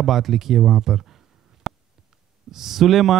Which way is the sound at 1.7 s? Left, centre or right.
Centre.